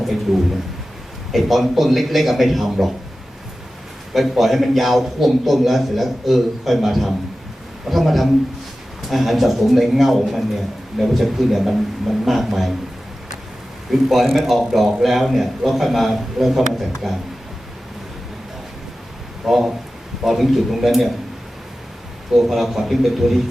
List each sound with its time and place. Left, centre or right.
1.3 s a man's voice: centre
4.1 s a man's voice: centre
13.9 s a man's voice: centre
19.5 s a man's voice: centre
22.4 s a man's voice: centre